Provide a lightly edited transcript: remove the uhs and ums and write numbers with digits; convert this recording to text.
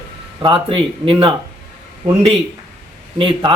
రాత్రి నిన్న ఉండి నీ.